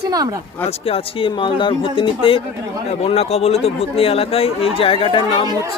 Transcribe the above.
না আমরা। আজকে আছি মালদার ভূতনিতে, বন্যা কবলিত ভূতনি এলাকায়। এই জায়গাটার নাম হচ্ছে।